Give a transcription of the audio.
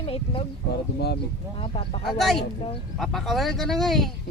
May itlog. Para dumami. Ah, papakawalan daw. Papakawalan ka na nga eh.